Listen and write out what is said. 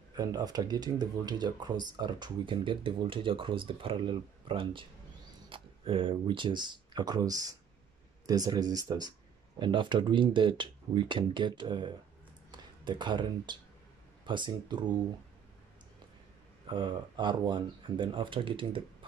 And after getting the voltage across R2, we can get the voltage across the parallel branch, which is across these resistors. And after doing that, we can get the current passing through R1. And then after getting the